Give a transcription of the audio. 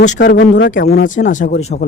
নমস্কার বন্ধুরা, কেমন আছেন? আশা করি সকলে।